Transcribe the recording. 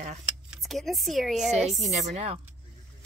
It's getting serious. See, you never know.